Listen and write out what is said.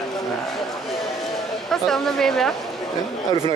Får se om det blir bra. Ja. Er du fornøyd?